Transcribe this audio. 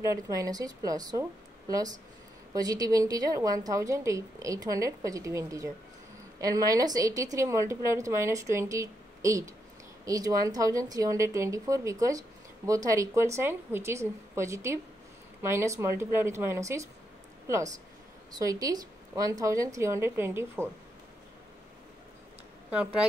With minus is plus, so plus positive integer 1800 positive integer. And minus 83 multiplied with minus 28 is 1324, because both are equal sign, which is positive, minus multiplied with minus is plus, so it is 1324. Now try.